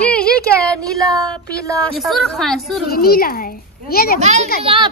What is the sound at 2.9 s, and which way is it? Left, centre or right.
A child's voice, left.